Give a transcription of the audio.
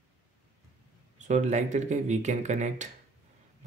So like that guys, we can connect.